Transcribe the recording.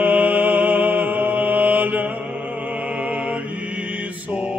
Eleison.